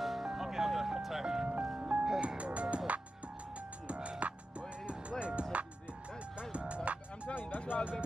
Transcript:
Okay, I'm done. I'm tired. His legs. I'm telling you, that's why I was.